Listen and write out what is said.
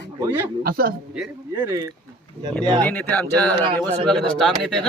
हे दोन्ही नेते आमच्या रेवस विभागाचे स्टार नेते आहेत.